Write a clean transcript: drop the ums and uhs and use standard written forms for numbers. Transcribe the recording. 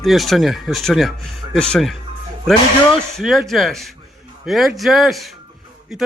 Jeszcze nie, jeszcze nie, jeszcze nie. Remigiusz, jedziesz! Jedziesz! I